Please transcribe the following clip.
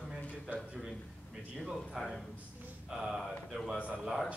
Documented that during medieval times there was a large